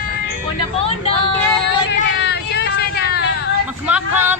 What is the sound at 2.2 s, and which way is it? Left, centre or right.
Vehicle, left.